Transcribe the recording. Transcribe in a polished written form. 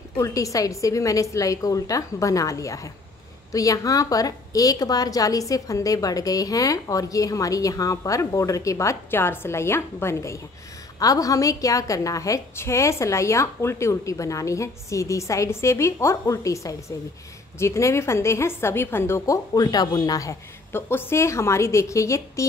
उल्टी साइड से भी मैंने सिलाई को उल्टा बना लिया है। तो यहाँ पर एक बार जाली से फंदे बढ़ गए हैं और ये हमारी यहाँ पर बॉर्डर के बाद 4 सिलाइयाँ बन गई हैं। अब हमें क्या करना है, 6 सिलाइयाँ उल्टी उल्टी बनानी है, सीधी साइड से भी और उल्टी साइड से भी। जितने भी फंदे हैं सभी फंदों को उल्टा बुनना है। तो उससे हमारी देखिए ये 3